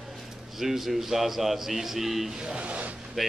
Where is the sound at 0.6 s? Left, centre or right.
Centre.